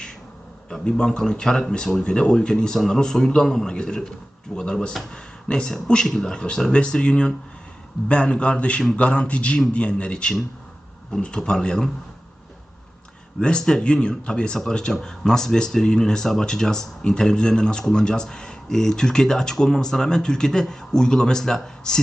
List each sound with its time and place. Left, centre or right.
0.7 s speech: centre
13.4 s speech: centre